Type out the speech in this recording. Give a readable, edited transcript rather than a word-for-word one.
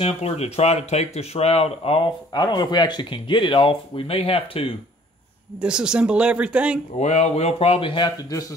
Simpler to try to take the shroud off. I don't know if we actually can get it off. We may have to disassemble everything. Well, we'll probably have to disassemble.